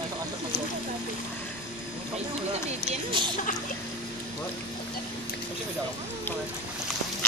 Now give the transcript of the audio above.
What?